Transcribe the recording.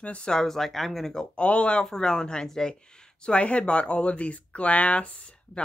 So I was like, I'm going to go all out for Valentine's Day. So I had bought all of these glass